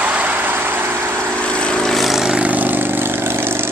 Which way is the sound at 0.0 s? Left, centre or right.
Centre.